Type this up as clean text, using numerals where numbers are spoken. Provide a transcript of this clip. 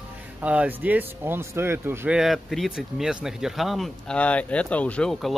А здесь он стоит уже 30 местных дирхам, а это уже около